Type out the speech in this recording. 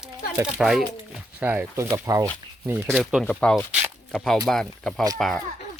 ตะไคร้ใช่ต้นกะเพรานี่เขาเรียกต้นกะเพรากะเพราบ้านกะเพราป่า